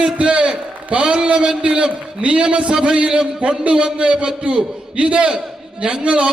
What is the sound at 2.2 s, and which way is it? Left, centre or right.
A man's voice, right.